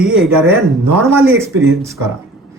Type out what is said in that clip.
এটারে normally experience করা।